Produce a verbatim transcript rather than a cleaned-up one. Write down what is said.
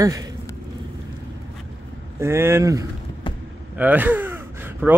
And uh,